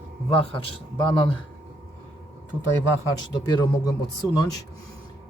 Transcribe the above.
Wahacz banan. Tutaj wahacz dopiero mogłem odsunąć.